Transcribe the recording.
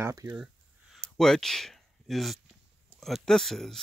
Map here, which is what this is.